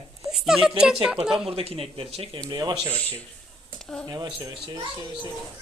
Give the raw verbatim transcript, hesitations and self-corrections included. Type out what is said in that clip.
İnekleri çek bakalım. Buradaki inekleri çek. Emre, yavaş yavaş çevir. Yavaş yavaş çevir çevir çevir.